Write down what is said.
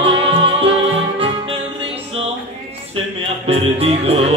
El rizo se me ha perdido.